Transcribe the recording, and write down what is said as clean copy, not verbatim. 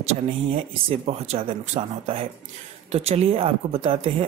अच्छा नहीं है, इससे बहुत ज़्यादा नुकसान होता है। तो चलिए आपको बताते हैं।